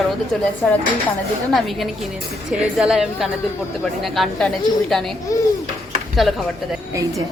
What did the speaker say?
ওদের চলে আসছে। আর আজকে কানের দুলটা না আমি এখানে কিনেছি, ছেলের জ্বালায় আমি কানের দুল পরতে পারি না, কান টানে চুল টানে। চলো খাবারটা দেখ। এই যে।